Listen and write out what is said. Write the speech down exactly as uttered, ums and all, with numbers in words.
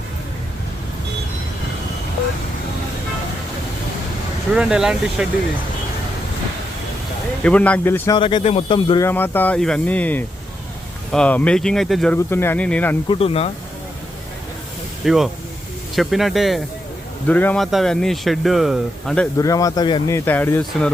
చూడండి ఎలాంటి షెడ్ ఇది. ఇప్పుడు నాకు తెలిసిన వరకు అయితే మొత్తం దుర్గామాత ఇవన్నీ మేకింగ్ అయితే జరుగుతున్నాయని నేను అనుకుంటున్నా. ఇగో చెప్పినట్టే దుర్గామాత అవన్నీ షెడ్ అంటే దుర్గామాత అవి అన్నీ తయారు చేస్తున్నారు.